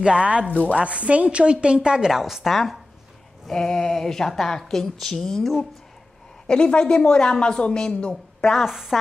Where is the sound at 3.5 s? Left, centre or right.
Centre.